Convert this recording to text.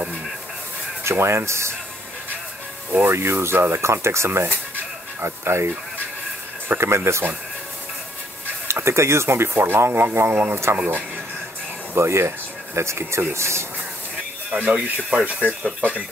Joann's, or use the contact cement. I recommend this one. I think I used one before, long, long, long, long time ago. But yeah, let's get to this. I know you should probably scrape the fucking